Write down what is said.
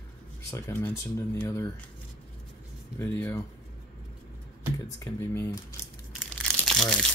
Just like I mentioned in the other video, kids can be mean. All right.